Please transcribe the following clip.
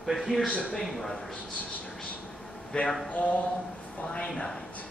But here's the thing, brothers and sisters. They're all finite.